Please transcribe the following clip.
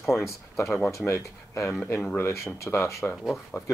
Points that I want to make in relation to that. Well, I've